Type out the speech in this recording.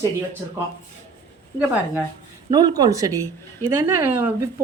செடி வச்சுருக்கோம். இங்கே பாருங்கள், நூல்கோல் செடி. இது என்ன?